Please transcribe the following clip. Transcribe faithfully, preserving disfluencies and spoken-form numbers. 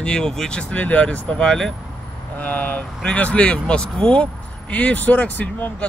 Они его вычислили, арестовали, привезли в Москву. И в сорок седьмом году.